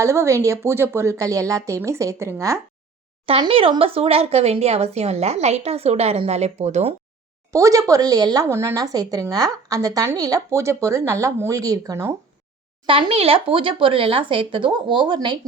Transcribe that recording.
கழுவ வேண்டிய பூஜை பொருட்கள் எல்லாத்தையுமே சேர்த்துருங்க. தண்ணி ரொம்ப சூடாக இருக்க வேண்டிய அவசியம் இல்லை, லைட்டாக சூடாக இருந்தாலே போதும். பூஜை பொருள் எல்லாம் ஒன்றொன்னா சேர்த்துருங்க. அந்த தண்ணியில் பூஜை பொருள் நல்லா மூழ்கி இருக்கணும். தண்ணியில் பூஜை பொருள் எல்லாம் சேர்த்ததும் ஓவர் நைட்.